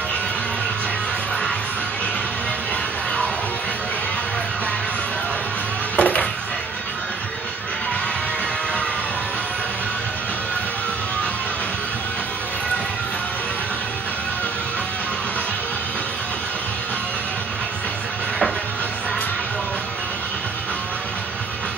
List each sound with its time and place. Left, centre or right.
5.9 s music: left